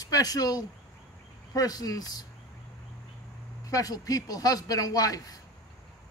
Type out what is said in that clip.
Special persons, special people, husband and wife.